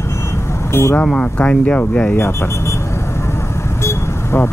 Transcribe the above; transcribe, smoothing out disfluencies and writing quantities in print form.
पूरा माँ का इंडिया हो गया है यहाँ पर।